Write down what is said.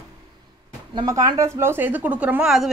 நம்ம contrast blouse எது கொடுக்குறோமோ அது.